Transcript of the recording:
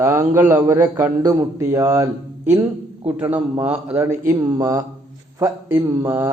താങ്കൾ അവരെ കണ്ടുമുട്ടിയാൽ, ഇൻ കൂട്ടണം മാ, അതാണ് ഇമ്മ, ഫ ഇമ്മ.